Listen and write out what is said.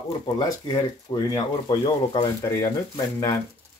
Urpon läskiherkkuihin ja Urpon joulukalenteriin. Ja nyt mennään.